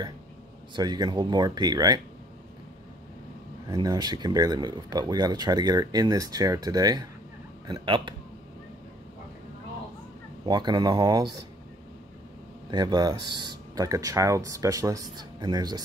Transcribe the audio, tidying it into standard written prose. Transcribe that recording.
So you can hold more pee, right? And now she can barely move, but we got to try to get her in this chair today and up. Walking in the halls. They have a child specialist, and there's a